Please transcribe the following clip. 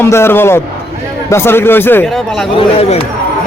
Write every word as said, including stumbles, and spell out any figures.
দেহের বলদ বেচা বিক্রি হয়েছে?